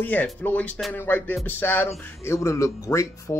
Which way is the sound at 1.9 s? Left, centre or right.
Left.